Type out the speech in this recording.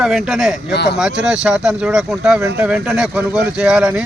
వెంటనే ఈ యొక్క మాచిరాజు శాతాన్ని చూడకుండా వెంటనే కొనుగోలు చేయాలని.